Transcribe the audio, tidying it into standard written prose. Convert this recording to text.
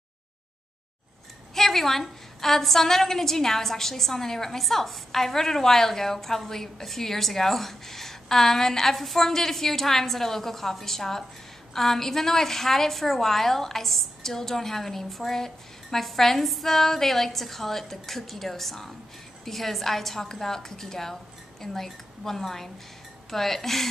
Hey everyone! The song that I'm going to do now is actually a song that I wrote myself. I wrote it a while ago, probably a few years ago, and I've performed it a few times at a local coffee shop. Even though I've had it for a while, I still don't have a name for it. My friends, though, they like to call it the cookie dough song because I talk about cookie dough in like one line. But